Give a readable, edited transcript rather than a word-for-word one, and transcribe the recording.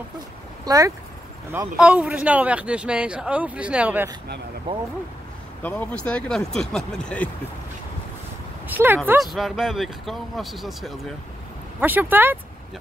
Leuk. En andere. Over de snelweg dus, mensen. Ja, over de snelweg. Naar boven. Dan oversteken, dan weer terug naar beneden. Is leuk, toch? Ze waren blij dat ik er gekomen was, dus dat scheelt weer. Was je op tijd? Ja.